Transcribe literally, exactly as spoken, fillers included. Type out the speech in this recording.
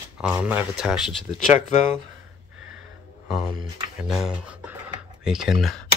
Um, I've attached it to the check valve. Um, and now we can